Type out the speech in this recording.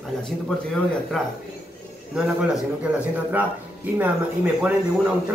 Al asiento posterior de atrás, no en la cola, sino que al asiento de atrás, y me ponen de una un